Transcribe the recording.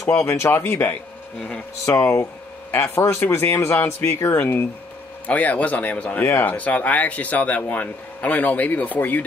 12-inch off eBay. Mm-hmm. So at first it was Amazon speaker, and oh yeah, it was on Amazon. Yeah. I actually saw that one. I don't even know, maybe before you